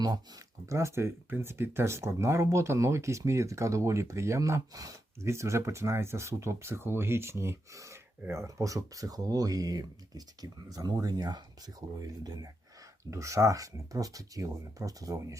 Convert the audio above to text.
Контрасти, в принципі, теж складна робота, але в якійсь мірі така доволі приємна. Звідси вже починається суто психологічні, пошук психології, якісь такі занурення психології людини. Душа, не просто тіло, не просто зовнішнє.